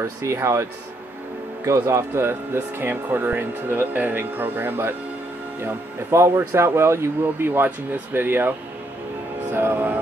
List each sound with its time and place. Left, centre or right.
0.0 s speech: right
9.5 s music: right